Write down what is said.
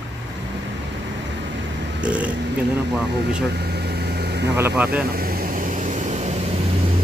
Ganda ng mga Huggy shirt. Yung kalapate, ano?